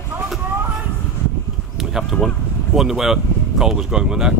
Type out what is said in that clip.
You have to wonder where Cole was going with that.